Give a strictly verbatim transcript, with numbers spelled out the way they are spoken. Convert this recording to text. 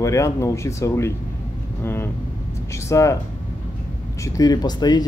Вариант научиться рулить. Часа четыре постоите.